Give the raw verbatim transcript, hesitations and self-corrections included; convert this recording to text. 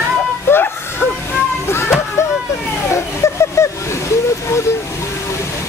Il va se manger.